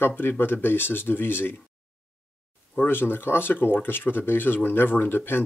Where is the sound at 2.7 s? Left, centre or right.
Left.